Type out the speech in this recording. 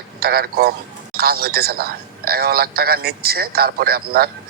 টাকার কম কাজ হইতেছে না। 11 লাখ টাকা নিচ্ছে, তারপরে আপনার।